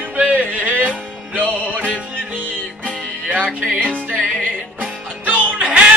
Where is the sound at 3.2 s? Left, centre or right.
Right.